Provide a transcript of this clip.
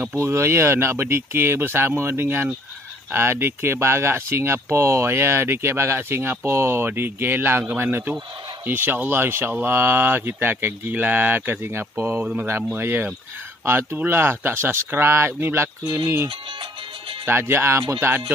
Singapura ya, nak berdikir bersama dengan Dikir Barat Singapura ya, Dikir Barat Singapura di Geylang ke mana tu. InsyaAllah kita akan gila ke Singapura bersama-sama ya. Itulah tak subscribe ni belaka ni. Tajaan pun tak ada.